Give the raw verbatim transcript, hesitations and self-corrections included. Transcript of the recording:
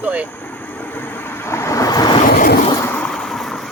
Eh.